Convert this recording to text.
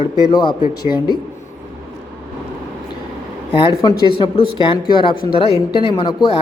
పేలో ఆపరేట్ చేయండి. Add fund చేసినప్పుడు scan QR option ద్వారా వెంటనే మనకు.